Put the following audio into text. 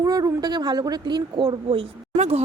পুরো রুমটাকে ভালো করে ক্লিন করবোই। আমার।